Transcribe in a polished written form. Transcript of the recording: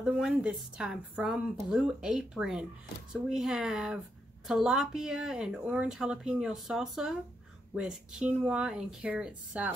Another one, this time from Blue Apron. So we have tilapia and orange jalapeno salsa with quinoa and carrot salad.